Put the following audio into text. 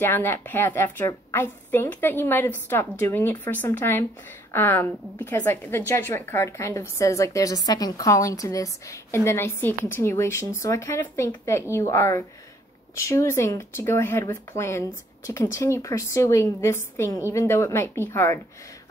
Down that path after I think that you might have stopped doing it for some time, because like the Judgment card kind of says like there's a second calling to this, and then I see a continuation. So I kind of think that you are choosing to go ahead with plans to continue pursuing this thing, even though it might be hard.